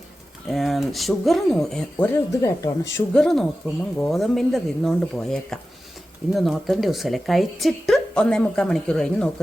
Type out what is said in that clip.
Sugar ഒരു ഇത് കേട്ടോണം, ഷുഗർ നോക്കുമ്പം ഗോതമ്പിന്റെ തിന്നുകൊണ്ട് പോയേക്കാം. ഇന്ന് നോക്കേണ്ട ദിവസമല്ലേ, കഴിച്ചിട്ട് 1.75 മണിക്കൂർ കഴിഞ്ഞ് നോക്കുക.